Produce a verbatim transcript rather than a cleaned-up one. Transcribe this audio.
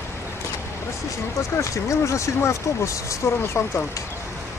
Простите, не подскажете, мне нужен седьмой автобус в сторону Фонтанки.